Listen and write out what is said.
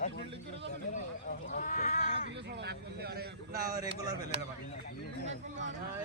না, regular player.